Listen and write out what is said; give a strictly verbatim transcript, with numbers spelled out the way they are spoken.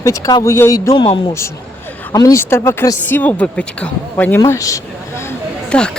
Пить каву я і дома можу. А мені ж треба красиво випити каву, понімаєш? Так.